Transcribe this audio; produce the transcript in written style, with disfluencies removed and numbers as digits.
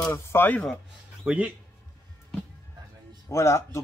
5. Vous voyez? Voilà, donc.